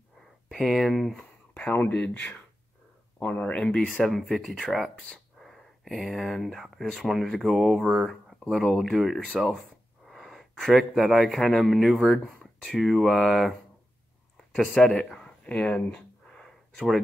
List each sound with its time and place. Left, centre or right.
0.5 s speech: centre
1.7 s speech: left; by 4.0 s centre
4.0 s speech: centre
15.4 s a sound: left; by 17.0 s centre